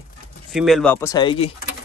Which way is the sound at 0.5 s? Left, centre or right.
Centre.